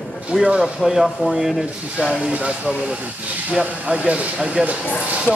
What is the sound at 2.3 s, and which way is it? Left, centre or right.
Speech, right.